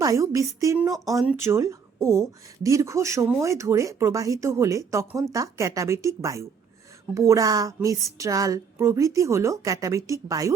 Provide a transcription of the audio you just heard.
বায়ু বিস্তীর্ণ অঞ্চল ও দীর্ঘ সময় ধরে প্রবাহিত হলে তখন তা ক্যাটাবেটিক বায়ু। বোরা, মিস্ট্রাল প্রভৃতি হল ক্যাটাবেটিক বায়ুর।